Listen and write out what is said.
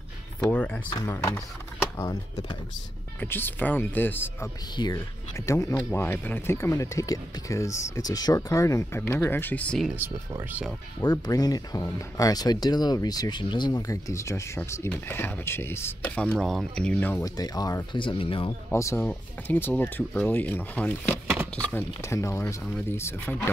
Four Aston Martins on the pegs. I just found this up here. I don't know why, but I think I'm going to take it because it's a short card and I've never actually seen this before, so we're bringing it home. Alright, so I did a little research and it doesn't look like these Just Trucks even have a chase. If I'm wrong and you know what they are, please let me know. Also, I think it's a little too early in the hunt to spend $10 on one of these, so if I